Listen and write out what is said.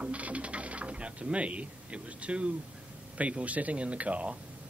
Now, to me, it was two people sitting in the car.